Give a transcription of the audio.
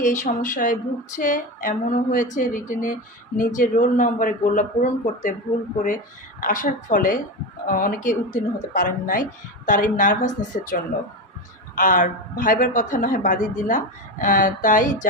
এই সমস্যায় ভুগছে। এমনও হয়েছে রিটেনে নিজের রোল নম্বরে গোল্লা পূরণ করতে ভুল করে আসার ফলে অনেকে উত্তীর্ণ হতে পারেন নাই তার এই নার্ভাসনেসের জন্য। আর ভাইবার কথা না হয় বাদই দিলাম। তাই।